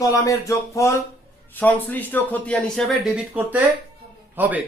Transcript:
কলামের যোগফল সংশ্লিষ্ট খতিয়ান হিসেবে ডেবিট করতে হবে।